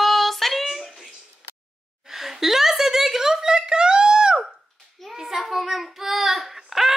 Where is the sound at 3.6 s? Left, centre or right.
Right.